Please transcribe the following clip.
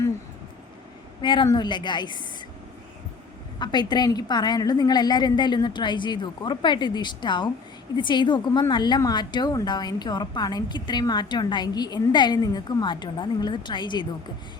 വേറൊന്നുമില്ല ഗൈസ്. അപ്പോൾ ഇത്രേ എനിക്ക് പറയാനുള്ളൂ. നിങ്ങളെല്ലാവരും എന്തായാലും ഒന്ന് ട്രൈ ചെയ്ത് നോക്കും. ഉറപ്പായിട്ടും ഇത് ഇഷ്ടമാവും. ഇത് ചെയ്ത് നോക്കുമ്പോൾ നല്ല മാറ്റവും ഉണ്ടാവും, എനിക്ക് ഉറപ്പാണ്. എനിക്ക് ഇത്രയും മാറ്റം ഉണ്ടായെങ്കിൽ എന്തായാലും നിങ്ങൾക്ക് മാറ്റം ഉണ്ടാവും. നിങ്ങളിത് ട്രൈ ചെയ്ത് നോക്ക്.